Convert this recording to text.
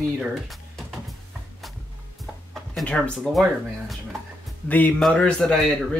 Neater in terms of the wire management. The motors that I had